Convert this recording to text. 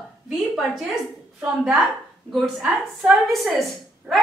We purchase from them goods and services, right?